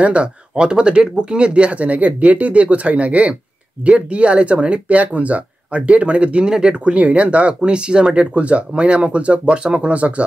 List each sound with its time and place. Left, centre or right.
0.0 s speech: right